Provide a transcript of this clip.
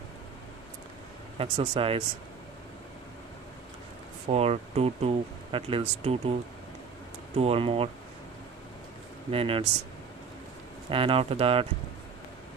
Exercise for 2 to at least 2 to 2 or more minutes, and after that.